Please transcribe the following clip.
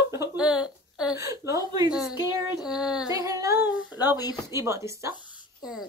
Love is scared. Say hello. Love, 입 어딨어?